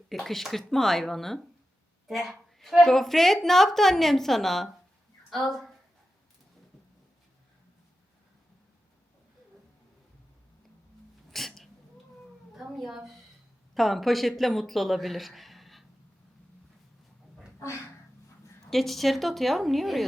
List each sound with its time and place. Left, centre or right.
0.1 s a woman's voice: centre
11.3 s sneeze: centre
12.5 s a woman's voice: centre
18.7 s a woman's voice: centre